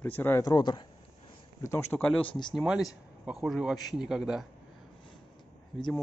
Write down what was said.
Притирает ротор. При том, что колеса не снимались, похоже, вообще никогда. Видимо,